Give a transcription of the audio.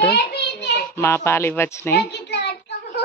మా పాలు ఇవ్వచ్చినాయి.